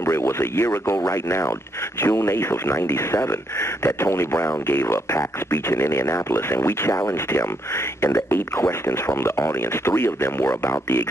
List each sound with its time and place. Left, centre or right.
0.0 s speech: left